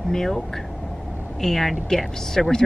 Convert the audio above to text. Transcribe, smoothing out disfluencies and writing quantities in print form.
Milk and gifts. So we're